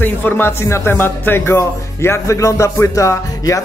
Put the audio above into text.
Informacji na temat tego, jak wygląda płyta. Ja